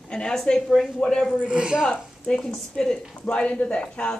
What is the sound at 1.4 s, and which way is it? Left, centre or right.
Speech, centre.